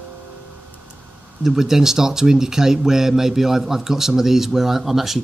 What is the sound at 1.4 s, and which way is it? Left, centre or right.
Speech, centre.